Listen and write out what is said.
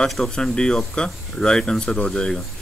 Last option D आपका right answer हो जाएगा।